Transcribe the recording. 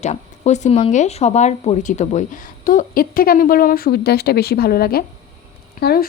পশ্চিমবঙ্গে সবার পরিচিত বই। তো এর থেকে আমি বলবো আমার সুবীর দাসটা বেশি ভালো লাগে, কারণ।